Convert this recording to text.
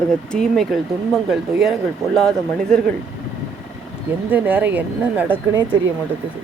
தீமைகள், துன்பங்கள், துயரங்கள், பொல்லாத மனிதர்கள், எந்த நேரம் என்ன நடக்குனே தெரிய மாட்டேங்குது.